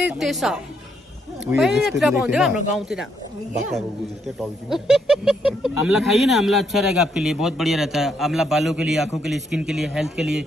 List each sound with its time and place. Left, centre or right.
0.0 s speech: centre
4.4 s speech: centre